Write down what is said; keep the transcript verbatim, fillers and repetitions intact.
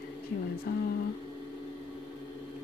완성.